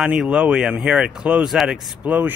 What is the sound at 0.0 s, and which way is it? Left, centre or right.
Speech, centre.